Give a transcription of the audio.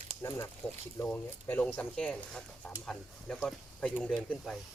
น้ำหนัก 60 โลเงี้ยไปลงซำแค่นะครับ3,000แล้วก็พยุงเดินขึ้นไป